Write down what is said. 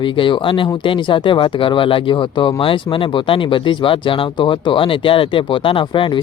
આવી ગયો અને હું તેની સાથે વાત કરવા લાગ્યો હતો. મહેશ મને પોતાની બધી જ વાત જણાવતો હતો અને ત્યારે તે પોતાના ફ્રેન્ડ.